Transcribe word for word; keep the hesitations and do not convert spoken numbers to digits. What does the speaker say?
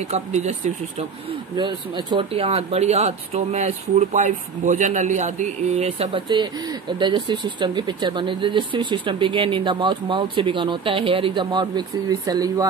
Up digestive system, जो छोटी आंत, बड़ी आंत, stomach, food pipe, भोजन नली आदि, ये सब बच्चे डाइजेस्टिव सिस्टम की पिक्चर बने। Digestive system begin in the mouth, mouth से बिगन होता है। Here is the mouth mixes with saliva.